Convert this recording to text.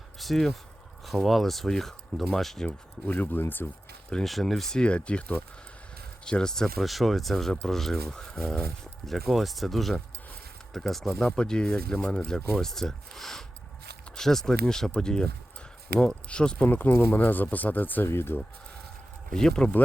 Всі ховали своїх домашніх улюбленців. Верніше, не всі, а ті, хто через це пройшов і це вже прожив. Для когось це дуже така складна подія, як для мене, для когось це ще складніша подія. Ну, що спонукнуло мене записати це відео? Є проблема.